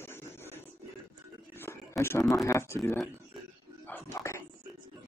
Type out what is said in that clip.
Actually, I might have to do that. Okay.